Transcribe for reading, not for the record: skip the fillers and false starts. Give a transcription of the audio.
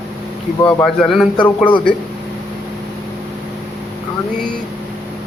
की बा भाजी झाल्यानंतर उकळत होते आणि.